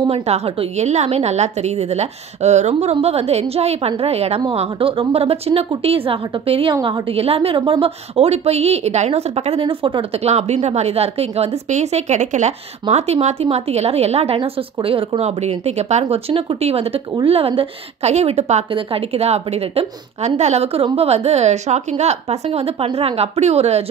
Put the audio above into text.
Moment ஆகட்டும் எல்லாமே நல்லா தெரியுது. இதில் ரொம்ப ரொம்ப வந்து என்ஜாய் பண்ணுற இடமும் ஆகட்டும், ரொம்ப ரொம்ப சின்ன குட்டீஸ் ஆகட்டும், பெரியவங்க ஆகட்டும், எல்லாருமே ரொம்ப ரொம்ப ஓடி போய் டைனோசர் பக்கத்தில் நின்று ஃபோட்டோ எடுத்துக்கலாம் அப்படின்ற மாதிரி தான் இருக்குது. இங்கே வந்து ஸ்பேஸே கிடைக்கல. மாற்றி மாற்றி மாற்றி எல்லாரும் எல்லா டைனோசர்ஸ் கூடயும் இருக்கணும் அப்படின்ட்டு. இங்கே பாருங்க, ஒரு சின்ன குட்டி வந்துட்டு உள்ளே வந்து கையை விட்டு பார்க்குது, கடிக்குதா அப்படின்ட்டு. அந்த அளவுக்கு ரொம்ப வந்து ஷாக்கிங்காக பசங்க வந்து பண்ணுறாங்க. அப்படி ஒரு